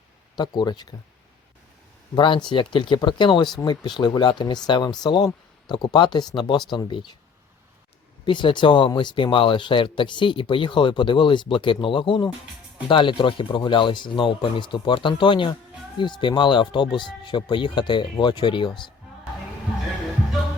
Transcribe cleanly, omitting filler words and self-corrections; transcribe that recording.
Та курочка. Вранці, як тільки прокинулись, ми пішли гуляти місцевим селом та купатись на Бостон Біч. Після цього ми спіймали shared таксі і поїхали подивились Блакитну лагуну. Далі трохи прогулялись знову по місту Порт Антоніо і спіймали автобус, щоб поїхати в Очо Ріос.